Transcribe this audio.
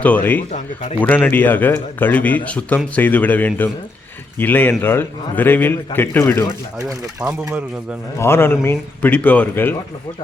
பொறுத்தவரை உடனடியாக கழுவி சுத்தம் செய்துவிட வேண்டும். இல்லையென்றால் விரைவில் கெட்டுவிடும். அது அந்த பாம்பு மாதிரி இருக்கும் தானே? ஆரல் மீன் பிடிப்பவர்கள்.